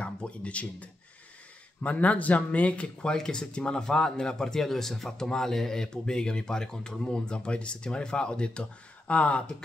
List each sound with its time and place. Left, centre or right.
0.0 s a man's voice: left